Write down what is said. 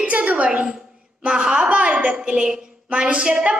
വഴി മഹാഭാരതത്തിലെ മനുഷ്യത്വ.